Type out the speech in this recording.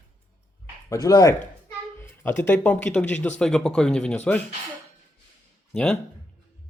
Madziulek, a ty tej pompki to gdzieś do swojego pokoju nie wyniosłeś? Nie?